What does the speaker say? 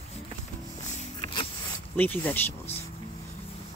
Leafy vegetables.